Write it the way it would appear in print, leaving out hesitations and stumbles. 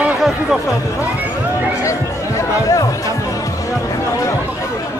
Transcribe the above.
Geen voetbalveld is, hè?